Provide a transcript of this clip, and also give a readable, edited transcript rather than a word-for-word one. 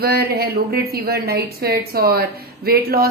है, low grade fever, night sweats और weight loss.